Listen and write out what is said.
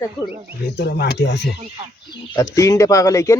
ভেতরে মাটি আছে। আর তিনটে পাগল এখানে।